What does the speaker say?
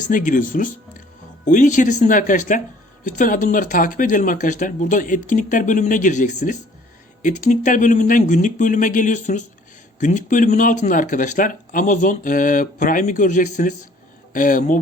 Giriyorsunuz. Oyun içerisinde arkadaşlar, lütfen adımları takip edelim arkadaşlar. Buradan etkinlikler bölümüne gireceksiniz. Etkinlikler bölümünden günlük bölüme geliyorsunuz. Günlük bölümün altında arkadaşlar, Amazon Prime'i göreceksiniz.